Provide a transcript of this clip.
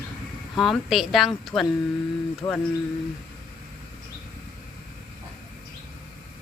หอมเตะดังทวนทวน